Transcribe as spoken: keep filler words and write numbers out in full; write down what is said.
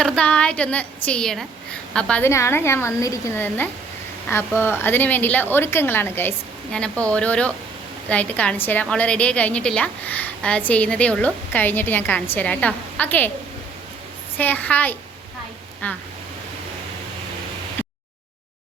ചെറുതായിട്ടൊന്ന് ചെയ്യണം. അപ്പോൾ അതിനാണ് ഞാൻ വന്നിരിക്കുന്നതെന്ന്. അപ്പോൾ അതിന് വേണ്ടിയുള്ള ഒരുക്കങ്ങളാണ് ഗൈസ്. ഞാനപ്പോൾ ഓരോരോ ഇതായിട്ട് കാണിച്ചു തരാം. അവൾ റെഡിയായി കഴിഞ്ഞിട്ടില്ല, ആ, ചെയ്യുന്നതേ ഉള്ളൂ. കഴിഞ്ഞിട്ട് ഞാൻ കാണിച്ചു തരാം കേട്ടോ. Okay, say hi. ആ.